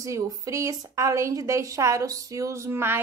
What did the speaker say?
e o frizz, além de deixar os fios mais